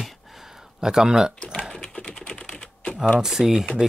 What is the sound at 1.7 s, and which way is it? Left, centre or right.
Typing, centre.